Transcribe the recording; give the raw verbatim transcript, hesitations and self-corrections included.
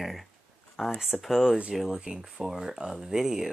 I suppose you're looking for a video.